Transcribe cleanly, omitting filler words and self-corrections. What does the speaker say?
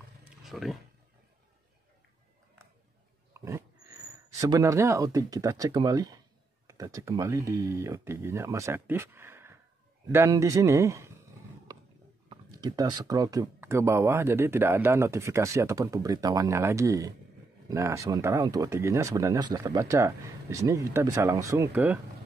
Sorry. Nih. Sebenarnya OTG kita cek kembali. Kita cek kembali di OTG-nya masih aktif. Dan di sini kita scroll ke bawah, jadi tidak ada notifikasi ataupun pemberitahuannya lagi. Nah, sementara untuk OTG-nya sebenarnya sudah terbaca. Di sini kita bisa langsung ke